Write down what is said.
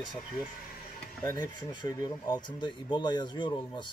Satıyor. Ben hep şunu söylüyorum. Altında Ebola yazıyor olması.